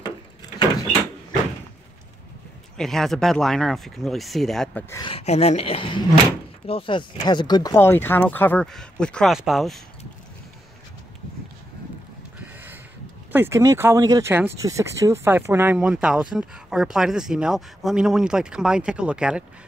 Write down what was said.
It has a bed liner. I don't know if you can really see that, but and then it also has a good quality tonneau cover with crossbows. Please give me a call when you get a chance, 262-549-1000, or reply to this email. Let me know when you'd like to come by and take a look at it.